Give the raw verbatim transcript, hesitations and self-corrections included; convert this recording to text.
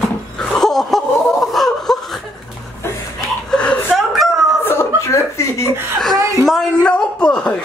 So cool! So trippy! My notebook!